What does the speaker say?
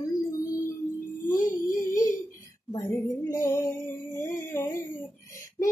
നീ വരുകില്ലേ?